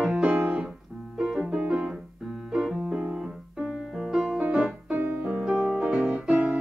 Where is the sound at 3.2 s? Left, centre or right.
Centre.